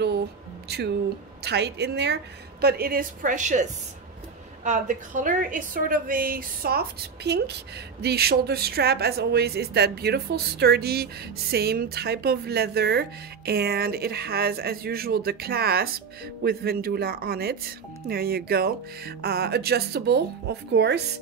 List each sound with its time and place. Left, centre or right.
0.7 s a woman's voice: right
4.6 s speech: right